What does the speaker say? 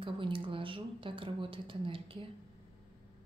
Никого не глажу, так работает энергия.